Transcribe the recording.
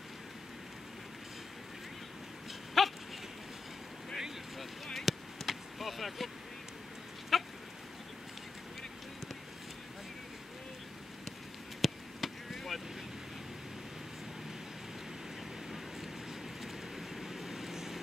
Up. Half back. Up.